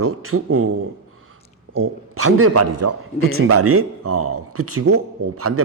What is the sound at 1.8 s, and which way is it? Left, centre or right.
Speech, right.